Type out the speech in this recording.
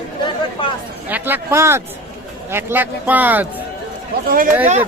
1 লাখ 5, 1 লাখ 5। এই যে।